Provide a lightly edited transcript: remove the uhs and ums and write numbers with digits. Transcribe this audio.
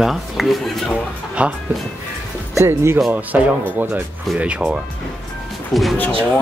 咩啊？我要陪坐。吓？即係呢個西裝哥哥就係陪你坐噶。陪坐。